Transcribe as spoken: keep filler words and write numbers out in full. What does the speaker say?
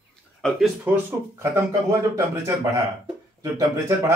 और इस फोर्स को खत्म कब हुआ? जब टेम्परेचर बढ़ा। जब टेम्परेचर बढ़ा।